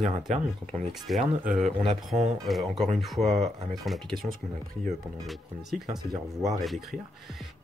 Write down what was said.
Interne, donc quand on est externe, on apprend encore une fois à mettre en application ce qu'on a appris pendant le premier cycle, hein, c'est-à-dire voir et décrire.